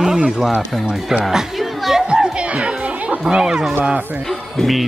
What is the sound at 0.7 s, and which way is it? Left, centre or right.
Speech, centre.